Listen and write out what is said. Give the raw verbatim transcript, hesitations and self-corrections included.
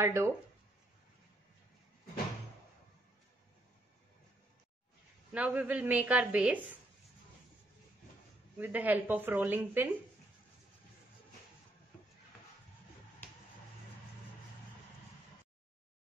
Our dough. Now we will make our base with the help of rolling pin.